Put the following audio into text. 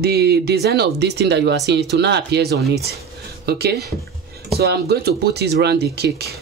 The design of this thing that you are seeing, it will now appears on it. Okay, so I'm going to put this round the cake.